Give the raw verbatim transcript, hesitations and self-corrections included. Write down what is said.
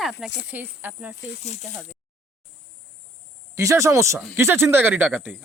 আপনাকে ফেস আপনার ফেস নিতে হবে। কিসের সমস্যা? কিসের ছিনতাইকারী ডাকাতি?